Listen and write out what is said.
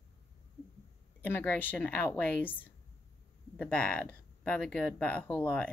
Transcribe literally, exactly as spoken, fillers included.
Immigration outweighs the bad by the good by a whole lot.